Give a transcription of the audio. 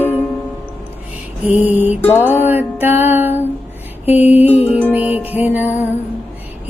এই পদ্মা, এই মেঘনা।